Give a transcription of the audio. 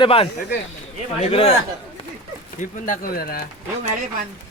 बांध आणि इकडे. हे पण दाखव जरा.